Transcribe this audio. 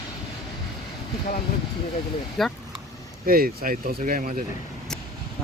এই সাইড 10-এর গায়ে মাছ আছে।